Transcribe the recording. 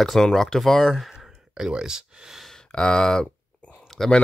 Cyclone Roktavor. Anyways, that might